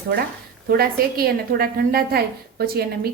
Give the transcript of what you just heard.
થોડા થોડા શેકી અને થોડા ઠંડા થાય પછી એને.